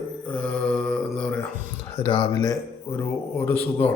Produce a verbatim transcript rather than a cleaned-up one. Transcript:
എന്താ പറയുക, രാവിലെ ഒരു ഒരു സുഖമാണ്.